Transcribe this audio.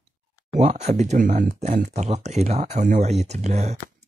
وبدون ما نتطرق إلى نوعية.